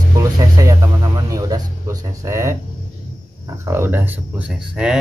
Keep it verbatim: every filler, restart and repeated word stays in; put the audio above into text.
sepuluh cc ya teman-teman. Nih udah sepuluh cc. Nah, kalau udah sepuluh cc.